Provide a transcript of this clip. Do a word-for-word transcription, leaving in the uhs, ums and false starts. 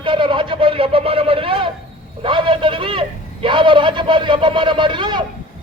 ರಾಜ್ಯಪಾಲರಿಗೆ ಅಪಮಾನ ಮಾಡಿದ್ರೆ ನಾವ್ ಹೇಳ್ತಾ ಇದೀವಿ, ಯಾವ ರಾಜ್ಯಪಾಲರಿಗೆ ಅಪಮಾನ ಮಾಡಿದ್ರು.